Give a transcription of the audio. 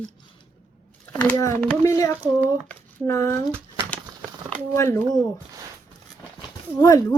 Ayan, bumili ako ng 8. 8.